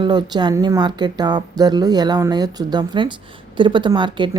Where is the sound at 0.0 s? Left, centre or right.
Centre.